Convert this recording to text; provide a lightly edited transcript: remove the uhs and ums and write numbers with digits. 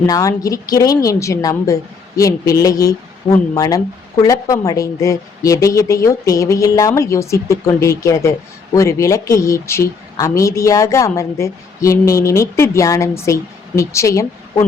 நான் இருக்கிறேன் என்று நம்பு. என் பிள்ளையே, உன் மனம் குழப்பமடைந்து எதை எதையோ தேவையில்லாமல் யோசித்துக் கொண்டிருக்கிறது. ஒரு விளக்கை ஏற்றி அமைதியாக அமர்ந்து என்னை நினைத்து தியானம் செய். நிச்சயம் உன்